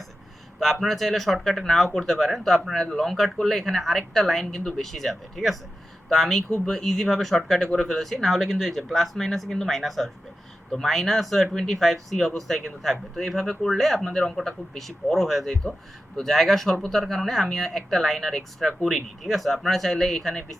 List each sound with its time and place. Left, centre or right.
0.6 s speech: centre